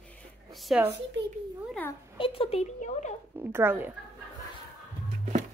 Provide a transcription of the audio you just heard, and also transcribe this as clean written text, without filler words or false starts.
So, I see Baby Yoda. It's a Baby Yoda. Grogu.